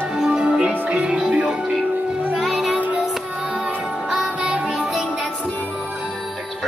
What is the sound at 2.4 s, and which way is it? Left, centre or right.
Music, centre.